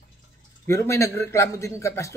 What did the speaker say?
Pero may nagreklamo din kay Pastor.